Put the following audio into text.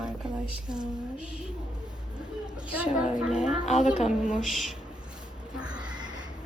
Arkadaşlar. Şöyle. Al bakalım Hümoş.